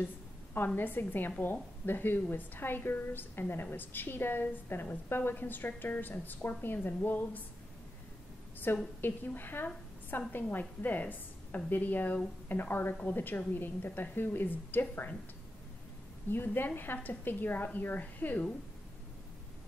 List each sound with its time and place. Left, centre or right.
0.7 s a woman's voice: left
8.7 s a woman's voice: left
16.3 s a woman's voice: left